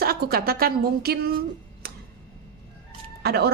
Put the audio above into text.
Aku katakan mungkin ada orang.